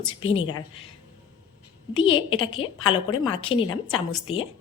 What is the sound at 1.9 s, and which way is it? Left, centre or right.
A woman's voice, left.